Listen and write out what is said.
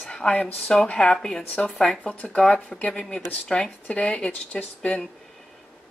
I am so happy and so thankful to God for giving me the strength today. It's just been